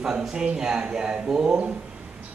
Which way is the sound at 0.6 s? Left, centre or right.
Centre.